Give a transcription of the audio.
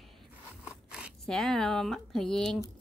Sẽ mất thời gian.